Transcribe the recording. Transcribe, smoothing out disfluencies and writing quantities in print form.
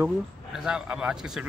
साहब, अब आज के शेड्यूल।